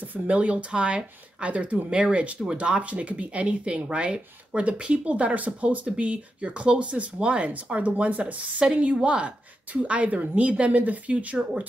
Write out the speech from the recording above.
A familial tie, either through marriage, through adoption, it could be anything, right? Where the people that are supposed to be your closest ones are the ones that are setting you up to either need them in the future or